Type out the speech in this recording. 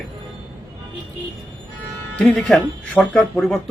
তিনি লিখেন, সরকার পরিবর্তন।